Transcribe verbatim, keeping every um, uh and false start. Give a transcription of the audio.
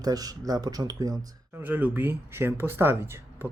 Też dla początkujących. Że lubi się postawić.